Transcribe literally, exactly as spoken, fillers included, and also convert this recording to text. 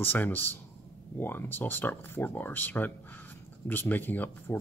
The same as one, so I'll start with four bars, right? I'm just making up four.